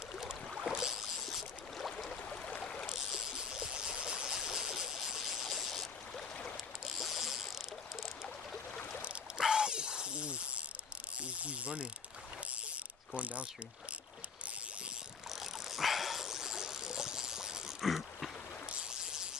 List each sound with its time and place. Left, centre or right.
0.7 s boat: centre
1.3 s boat: centre
2.6 s boat: centre
2.9 s a sound: centre
6.9 s boat: centre
9.4 s snake: centre
11.1 s mechanisms: right
13.1 s mechanisms: right
15.3 s dog: centre